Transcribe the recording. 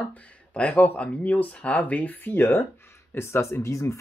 Weihrauch Arminius HW4 ist das in diesem